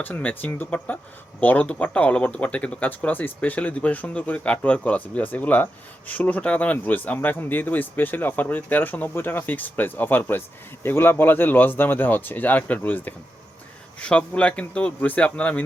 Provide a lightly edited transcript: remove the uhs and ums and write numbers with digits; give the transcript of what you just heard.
পাচ্ছেন ম্যাচিং দুপাট্টা, বড় dupatta, all over dupatta কিন্তু কাজ করা আছে। স্পেশালি দুপাশে সুন্দর করে কাটওয়ার্ক করা আছে। বিয়াস, এগুলা 1600 টাকা দামের ড্রেস আমরা এখন দিয়ে দেবো specially offer price 1390 টাকা, fixed price, offer price. এগুলা বলা যায় লস দামে দেওয়া হচ্ছে। এই যে আরেকটা ড্রেস দেখেন, সবগুলা কিন্তু ড্রেসে আপনারা।